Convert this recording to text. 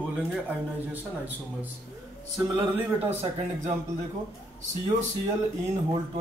बोलेंगे ionisation isomers. Similarly बेटा second example देखो, COCl ene whole.